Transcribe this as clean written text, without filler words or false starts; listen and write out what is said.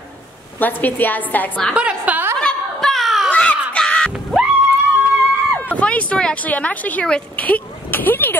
Let's beat the Aztecs. Let's go! A funny story, actually. I'm actually here with Katie.